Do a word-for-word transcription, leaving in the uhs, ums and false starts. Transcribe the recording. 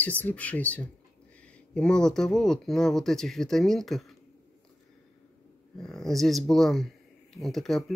Все слипшиеся. И мало того, вот на вот этих витаминках здесь была вот такая пленка.